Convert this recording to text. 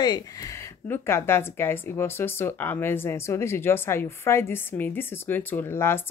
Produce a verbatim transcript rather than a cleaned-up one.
Look at that, guys. It was so so amazing. So this is just how you fry this meat. This is going to last.